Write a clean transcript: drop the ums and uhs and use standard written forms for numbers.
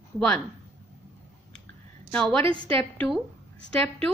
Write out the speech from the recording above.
1. Now what is step 2? Step 2